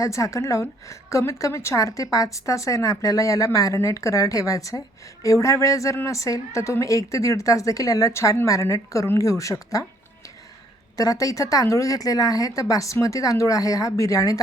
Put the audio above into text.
झाकण लावून कमीत कमी 4 ते 5 तास आहे ना आपल्याला याला मॅरिनेट करायला ठेवायचं आहे. एवढा वेळ जर नसेल तर तुम्ही 1 ते 1.5 तास देखील याला छान मॅरिनेट करून घेऊ शकता. तर आता इथं तांदूळ घेतलेला आहे, तर बासमती तांदूळ आहे हा, बिर्याणी.